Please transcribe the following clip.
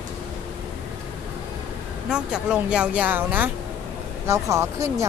นอกจากลงยาวๆนะ เราขอขึ้น